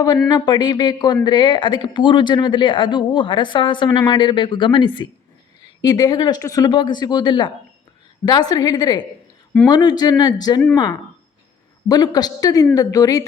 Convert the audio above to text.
ದೇಹವನ್ನು ಪಡಿಬೇಕು ಅಂದರೆ ಅದಕ್ಕೆ ಪೂರ್ವ ಜನ್ಮದಲ್ಲಿ ಅದು ಹರಸಾಹಸವನ್ನು ಮಾಡಿರಬೇಕು. ಗಮನಿಸಿ, ಈ ದೇಹಗಳಷ್ಟು ಸುಲಭವಾಗಿ ಸಿಗುವುದಿಲ್ಲ. ದಾಸರು ಹೇಳಿದರೆ ಮನುಜನ ಜನ್ಮ ಬಲು ಕಷ್ಟದಿಂದ ದೊರೆಯಿತು.